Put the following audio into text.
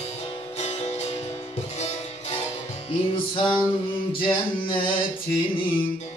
İnsan cennetinin.